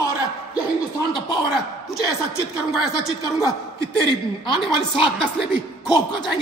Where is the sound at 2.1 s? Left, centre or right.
Centre.